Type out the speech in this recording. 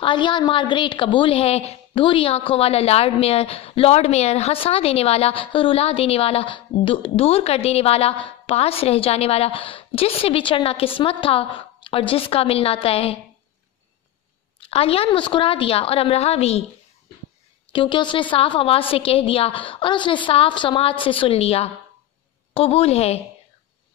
Aliyan Margaret कबूल है। भूरी आंखों वाला लॉर्ड मेयर, हंसा देने वाला, रुला देने वाला, दूर कर देने वाला, पास रह जाने वाला, जिससे बिछड़ना किस्मत था और जिसका मिलना तय। आलियान मुस्कुरा दिया और अमराहा भी, क्योंकि उसने साफ आवाज़ से कह दिया और उसने साफ समाज से सुन लिया, कबूल है।